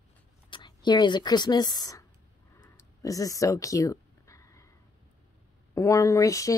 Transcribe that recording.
Here is a Christmas. This is so cute. Warm wishes.